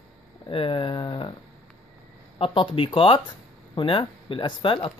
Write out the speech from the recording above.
التطبيقات هنا بالأسفل.